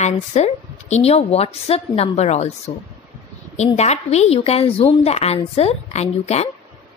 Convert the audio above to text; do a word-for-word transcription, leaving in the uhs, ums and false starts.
Answer in your WhatsApp number also. In that way you can zoom the answer and you can.